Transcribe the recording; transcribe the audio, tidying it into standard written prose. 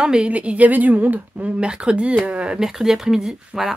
Mais il y avait du monde. Bon, mercredi après-midi, voilà.